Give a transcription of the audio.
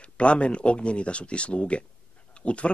Plamen ognjeni da su ti sluge.